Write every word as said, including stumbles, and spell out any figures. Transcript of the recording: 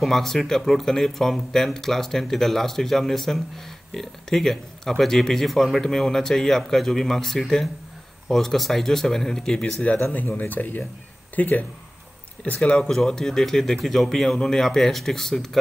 Marksheet upload करनी from tenth class tenth to the last examination, ठीक है। आपका J P G format में होना चाहिए आपका जो भी मार्कशीट है, और उसका साइज जो सेवन हंड्रेड के बी से ज़्यादा नहीं होने चाहिए, ठीक है। इसके अलावा कुछ और चीज़ देख लीजिए। देखिए जो भी है उन्होंने यहाँ पे एस्ट्रिक्स का।